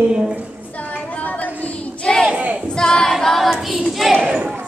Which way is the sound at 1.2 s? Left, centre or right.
Left.